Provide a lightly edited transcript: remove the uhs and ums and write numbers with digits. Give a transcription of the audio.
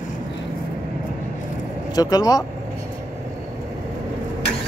Chocolma.